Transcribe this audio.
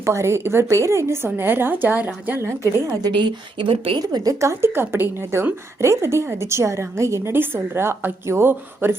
பாரு, இவர் பேரு என்ன சொன்ன? ராஜா. ராஜாலாம் கிடையாதுடி, இவர் பேர் வந்து கார்த்திக் அப்படின்னதும் ரேவதி அதிர்ச்சி ஆறாங்க. என்னடி சொல்றா? ஐயோ, ஒரு